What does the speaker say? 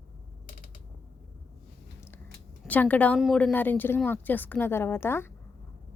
చంక డౌన్ 3.5 ఇంచులకి మార్క్ చేసుకున్న తర్వాత.